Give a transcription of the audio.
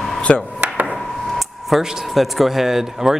So first, let's go ahead. I've already